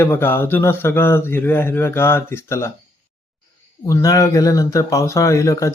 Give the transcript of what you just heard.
बघा, अजूनच सगळं हिरव्या हिरव्या गार दिसतला. उन्हाळा गेल्यानंतर पावसाळा इलो का.